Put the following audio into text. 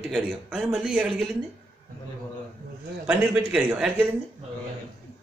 కడిగాం, ఆయన మళ్ళీ ఎక్కడికి వెళ్ళింది? పన్నీర్ పెట్టి కడిగాం, ఎక్కడికి వెళ్ళింది?